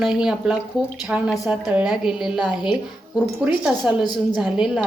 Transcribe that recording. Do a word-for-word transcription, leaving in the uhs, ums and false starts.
ही आपला खूप छान असा तळला गेलेला आहे, कुरकुरीत असा लसूण झालेला.